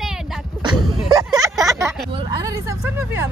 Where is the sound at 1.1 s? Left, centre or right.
Centre.